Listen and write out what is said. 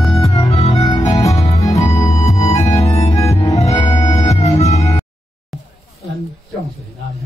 咱降水那。